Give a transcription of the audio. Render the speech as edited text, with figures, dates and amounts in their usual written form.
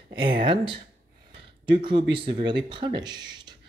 And Dooku will be severely punished.